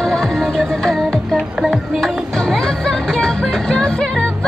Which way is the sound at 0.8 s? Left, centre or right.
Centre.